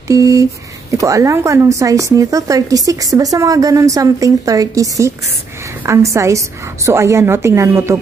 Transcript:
Hindi ko alam kung anong size nito. 36. Basta mga ganun something, 36 ang size. So, ayan no, tingnan mo to.